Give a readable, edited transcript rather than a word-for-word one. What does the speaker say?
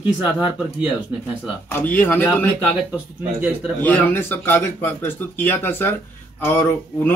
किस आधार पर किया है उसने फैसला? अब ये हमें तो नहीं, कागज प्रस्तुत नहीं किया इस तरह। ये हमने सब कागज प्रस्तुत किया था सर, और उन्होंने।